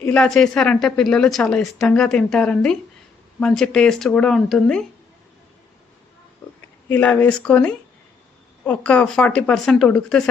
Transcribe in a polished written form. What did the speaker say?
ఇలా చేశారంటే పిల్లలు చాలా ఇష్టంగా తింటారండి, మంచి టేస్ట్ కూడా ఉంటుంది. ఇలా వేసుకొని ఒక 40% ఉడికితే.